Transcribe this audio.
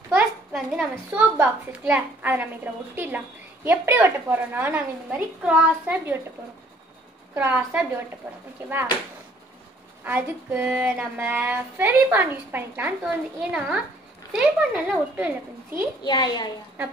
First வந்து நம்ம soap box இருக்குல்ல, அதை நம்ம இதில் ஒட்டிடலாம். எப்படி ஒட்ட போகிறோம்னா, நாங்கள் இந்த மாதிரி க்ராஸாக இப்படி ஒட்ட போகிறோம். க்ராஸாக இப்படி ஒட்ட போகிறோம், ஓகேவா? அதுக்கு நம்ம ஃபெவிபாண்ட் யூஸ் பண்ணிக்கலாம்னு தோணுது. ஏன்னா ஃபெவிபாண்ட் நல்லா ஒட்டும் இல்லை பிரின்சி? யா. நான்.